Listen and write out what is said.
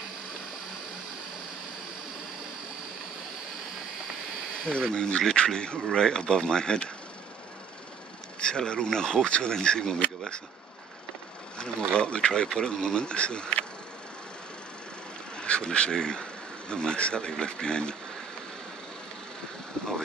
The moon's literally right above my head. Está la luna justo de encima de mi cabeza. And I'm without the tripod at the moment, so I just want to show you the mess that they've left behind.